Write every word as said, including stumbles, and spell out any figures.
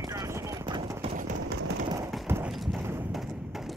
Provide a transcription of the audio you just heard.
Down smoke.